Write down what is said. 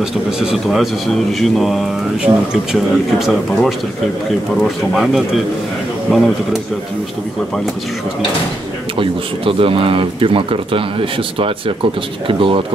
Tokiose situacijose ir žino kaip save paruošti ir kaip paruošt komandą, tai manau tikrai, kad jų stovykloj panikos kažkokios nėra. O jūsų tada, na, pirmą kartą ši situacija, kokios, kaip galvojat,